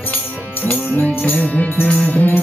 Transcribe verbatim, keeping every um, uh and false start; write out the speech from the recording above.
कौन कहते हैं।